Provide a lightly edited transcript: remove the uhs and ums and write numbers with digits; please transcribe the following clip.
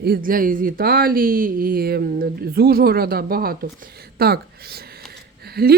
І для із Італії, і з Ужгорода багато. Так.